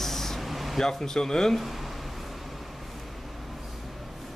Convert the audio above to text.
Já funcionando.